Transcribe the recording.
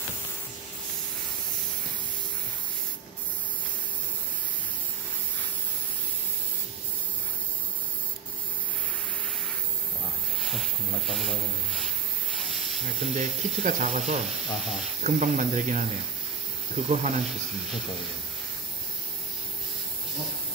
와, 정말 빠르다. 아, 근데 키트가 작아서 아하. 금방 만들긴 하네요. 그거 하나는 좋습니다. 그러니까요.